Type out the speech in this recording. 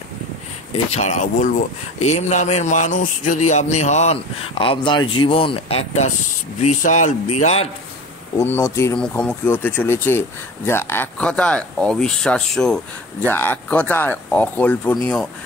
এছাড়াও বলবো, এম নামের মানুষ যদি আপনি হন, আপনার জীবন একটা বিশাল বিরাট উন্নতির মুখোমুখি হতে চলেছে, যা এক কথায় অবিশ্বাস্য, যা এক কথায় অকল্পনীয়।